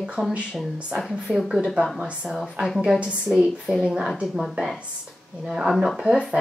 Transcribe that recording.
Conscience. I can feel good about myself. I can go to sleep feeling that I did my best. You know, I'm not perfect.